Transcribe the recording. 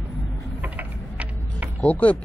Koliko je